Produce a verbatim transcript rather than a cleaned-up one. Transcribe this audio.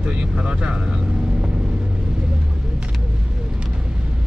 都已经排到这儿来了。